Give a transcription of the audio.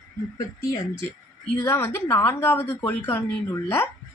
35. இதுதான் வந்து நான்காவது கொள்கலனில் உள்ள.